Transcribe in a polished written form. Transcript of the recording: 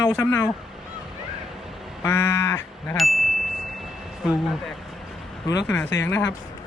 สำเนา ปลานะครับ ดูลักษณะแสงนะครับ